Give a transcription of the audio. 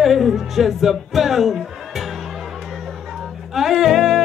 Jezebel. Aye.